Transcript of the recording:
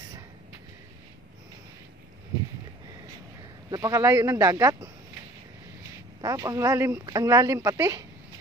Napakalayo ng dagat. Tapos ang lalim pati.